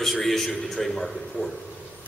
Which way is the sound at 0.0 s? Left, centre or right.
Centre.